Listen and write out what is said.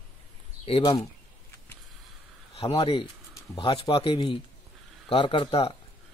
एवं हमारे भाजपा के भी कार्यकर्ता।